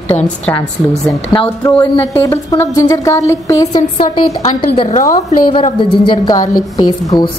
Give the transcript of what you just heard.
turns translucent. Now throw in a tablespoon of ginger garlic paste and saute it until the raw flavor of the ginger garlic paste goes